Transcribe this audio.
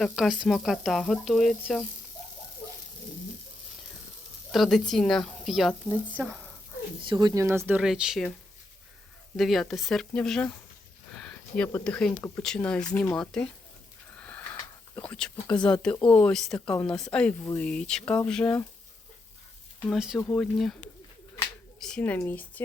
Така смакота готується. Традиційна п'ятниця. Сьогодні у нас, до речі, 9 серпня вже. Я потихеньку починаю знімати. Хочу показати, ось така у нас айвичка вже на сьогодні. Всі на місці.